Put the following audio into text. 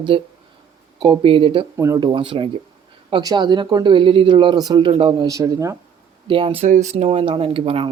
അത് കോപ്പി ചെയ്തിട്ട് മുന്നോട്ട് പോകാൻ ശ്രമിക്കും. പക്ഷേ അതിനെക്കൊണ്ട് വലിയ രീതിയിലുള്ള റിസൾട്ട് ഉണ്ടാകുമെന്ന് വെച്ച് കഴിഞ്ഞാൽ the answer is no എന്നാണ് എനിക്ക് പറയാനുള്ളത്.